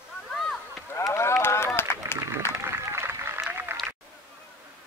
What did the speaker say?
Μπράβο, ρε Πάνο.